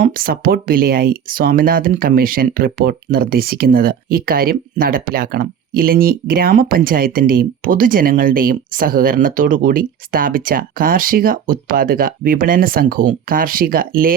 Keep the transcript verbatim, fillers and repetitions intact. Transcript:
Support വിലയായി Swaminathan commission report നിർദ്ദേശിക്കുന്നത്. ഇക്കാര്യം നടപ്പിലാക്കണം. ഇലഞ്ഞി ഗ്രാമപഞ്ചായത്തിന്റെയും പൊതുജനങ്ങളുടെയും സഹകരണത്തോടുകൂടി സ്ഥാപിച്ച കാർഷിക ഉത്പാദക വിപണന സംഘവും കാർഷിക.